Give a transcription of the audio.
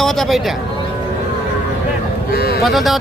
দেওয়া যাবে এটা? কত দেওয়া?